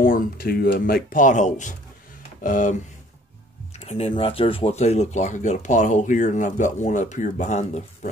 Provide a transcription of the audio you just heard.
To make potholes. And then right there's what they look like. I got a pothole here, and I've got one up here behind the